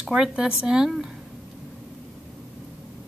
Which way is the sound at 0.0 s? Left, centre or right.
Centre.